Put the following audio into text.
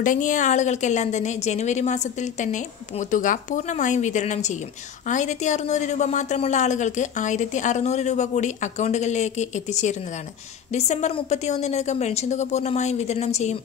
മുടങ്ങിയ ആളുകൾക്കെല്ലാം തന്നെ ജനുവരി മാസത്തിൽ തന്നെ തുക പൂർണ്ണമായും വിതരണം ചെയ്യും. 1600 രൂപ മാത്രമുള്ള ആളുകൾക്ക് 1600 രൂപ കൂടി അക്കൗണ്ടുകളിലേക്ക് എത്തിച്ചേരുന്നതാണ്. ഡിസംബർ 31-നകം പെൻഷൻ തുക പൂർണ്ണമായും വിതരണം ചെയ്യും.